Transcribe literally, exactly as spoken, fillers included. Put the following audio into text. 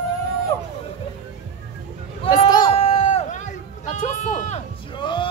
Let's go! 나 틀었어.